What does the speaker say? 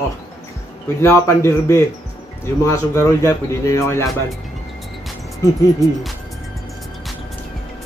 Pwede na ako pandirbe. Yung mga sugarol dyan, pwede na yun ako ilaban.